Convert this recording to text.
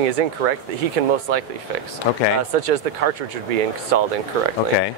Is incorrect that he can most likely fix. Okay. Such as the cartridge would be installed incorrectly. Okay.